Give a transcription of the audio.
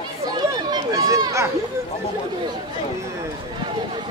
I say, ah, yeah.